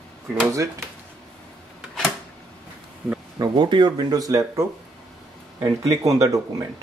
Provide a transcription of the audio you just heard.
Close it. Now go to your Windows laptop and click on the document.